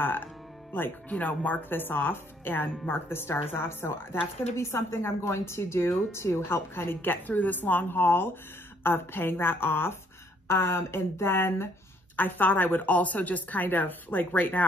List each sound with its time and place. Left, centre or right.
1.0 s a woman's voice: left
12.2 s a woman's voice: left